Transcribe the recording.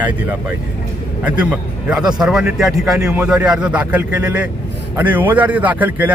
न्याय दिला पाहिजे. आणि ते आता सर्वांनी त्या ठिकाणी उमेदवारी अर्ज दाखल केलेले आणि उमेदवारी दाखल केल्या.